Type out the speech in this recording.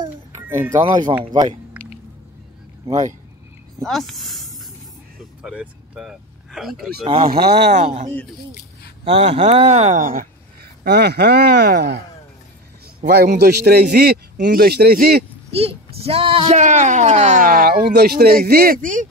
Então nós vamos, vai. Vai. Nossa. Parece que tá. Aham. Aham. Aham. Vai, 1, 2, 3 e. 1, 2, 3 e. E já! Já! 1, 2, 3 e.